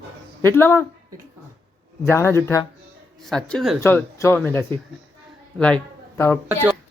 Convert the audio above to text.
એટલામાં જાણે જુઠ્ઠા. સાચું કહ્યું. ચલ ચલ, મેં લાય તારો.